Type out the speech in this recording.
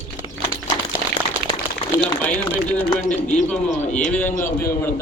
ఇంకా పైన పెట్టినటువంటి దీపము ఏ విధంగా ఉపయోగపడుతుంది?